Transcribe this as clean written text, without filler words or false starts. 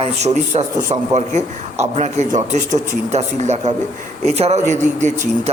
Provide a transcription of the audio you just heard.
শরীর স্বাস্থ্য সম্পর্কে আপনাকে যথেষ্ট চিন্তাশীল দেখাবে। এছাড়াও যে দিক দিয়ে চিন্তা।